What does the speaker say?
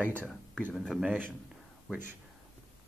Data, piece of information, which